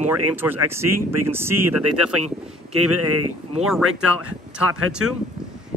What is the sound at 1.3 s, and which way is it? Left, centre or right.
Speech, centre.